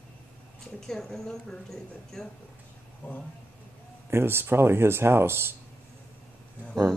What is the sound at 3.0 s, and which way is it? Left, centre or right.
Speech, left.